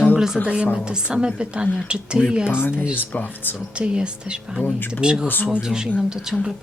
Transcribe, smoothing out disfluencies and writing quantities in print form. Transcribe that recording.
Ciągle zadajemy te same pytania, czy Ty Mój Panie i jesteś, Zbawco. To Ty jesteś, Panie. Bądź Ty przychodzisz i nam to ciągle.